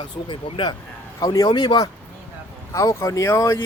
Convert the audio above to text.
สุกให้ผมเด้อข้าวเหนียวมีบ่ นี่ครับผม เอาข้าวเหนียว